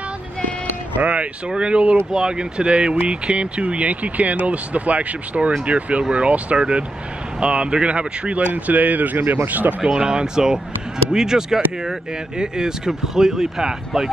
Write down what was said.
All right, so we're gonna do a little vlogging today. We came to Yankee Candle. This is the flagship store in Deerfield where it all started. They're gonna have a tree lighting today. There's gonna be a bunch of stuff going on. So we just got here and it is completely packed. Like,